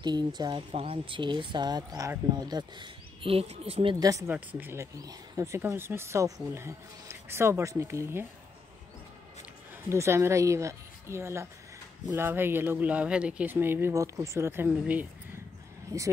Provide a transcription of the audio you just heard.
3 4 5 6 7 8 9 10, एक इसमें 10 बड्स निकली हैं, कम से कम इसमें 100 फूल हैं, 100 बड्स निकली हैं। दूसरा मेरा ये वाला गुलाब है, येलो गुलाब है। देखिए इसमें भी बहुत खूबसूरत है। मैं भी इसमें।